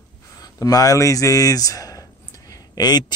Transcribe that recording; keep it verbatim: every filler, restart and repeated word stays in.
The mileage is eighty.